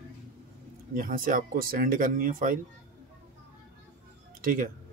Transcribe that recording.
यहाँ से आपको सेंड करनी है फाइल, ठीक है।